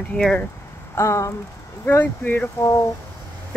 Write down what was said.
Here. Really beautiful.